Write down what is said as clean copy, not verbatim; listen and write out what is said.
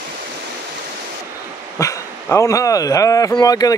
Oh no, how am I going to